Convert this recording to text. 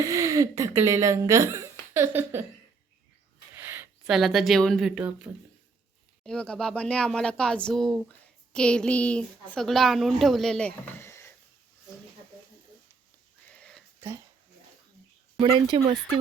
थकलेलं अंग. चला आता जेवण भेटू आपण. हे बघा, बाबांनी आम्हाला काजू, केली सगळं आणून ठेवलेलं आहे. काय कोंबड्यांची मस्ती.